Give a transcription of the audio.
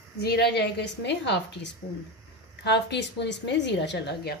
ज़ीरा जाएगा इसमें half teaspoon. Half teaspoon इसमें ज़ीरा चला गया।